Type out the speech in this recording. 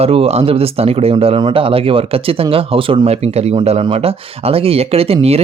వారు ఆంధ్రప్రదేశ్ స్థానికుడై ఉండాలన్నమాట. అలాగే వారు ఖచ్చితంగా house hold mapping కలిగి ఉండాలన్నమాట. అలాగే ఎక్కడైతే నియరెస్ట్